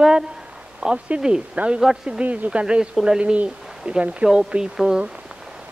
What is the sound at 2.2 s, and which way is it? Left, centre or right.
Speech, right.